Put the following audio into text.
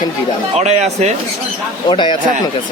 বিড়াল। অড়াই আছে। ওটাই আছে আপনার কাছে?